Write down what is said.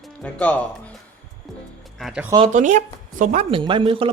แล้วก็ อาจจะ call ตัวนี้ครับ soul blast หนึ่งใบมือคนละ